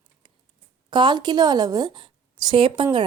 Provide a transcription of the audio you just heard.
1/4 kilo அளவு சேப்பங்கிழங்கு.